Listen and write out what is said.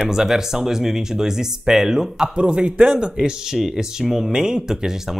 Temos a versão 2022 Spello. Aproveitando este momento que a gente está